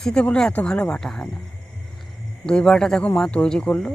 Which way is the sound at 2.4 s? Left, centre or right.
Centre.